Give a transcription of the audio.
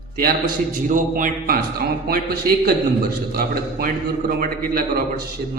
ત્યાર પછી 0.5, તો આમાં પોઈન્ટ પછી એક જ નંબર છે, તો આપણે પોઈન્ટ દૂર કરવા માટે કેટલા કરવા પડશે છેદમાં?